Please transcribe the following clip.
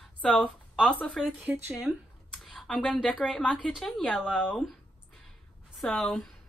So also for the kitchen, I'm gonna decorate my kitchen yellow. So